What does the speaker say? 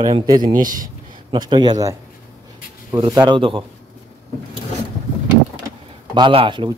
এমতে জিনিস নষ্ট অইয়া যায়। হুরুতারও দেখো, বালা আছলো।